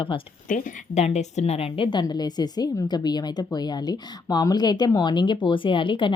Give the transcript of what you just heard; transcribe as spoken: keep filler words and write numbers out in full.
First అయితే దండేస్తున్నారండి. దండలు వేసేసి ఇంకా బియ్యం అయితే పోయాలి. మామూలుగా అయితే మార్నింగే పోసేయాలి, కానీ.